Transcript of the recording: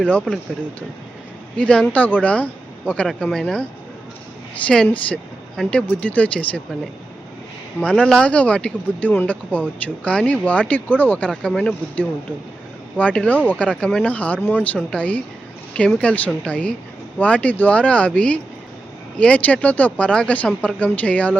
లోపలికి పెరుగుతుంది. ఇదంతా కూడా ఒక రకమైన సెన్స్, అంటే బుద్ధితో చేసే పనే. మనలాగా వాటికి బుద్ధి ఉండకపోవచ్చు, కానీ వాటికి కూడా ఒక రకమైన బుద్ధి ఉంటుంది. వాటిలో ఒక రకమైన హార్మోన్స్ ఉంటాయి, కెమికల్స్ ఉంటాయి. వాటి ద్వారా అవి ఏ చెట్లతో పరాగ సంపర్కం చేయాలో.